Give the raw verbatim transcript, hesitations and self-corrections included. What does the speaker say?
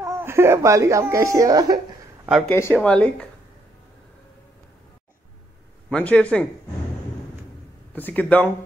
मालिक आप कैसे हो? आप कैसे हो मालिक? मनशेर सिंह, तुसी किद्दां हो?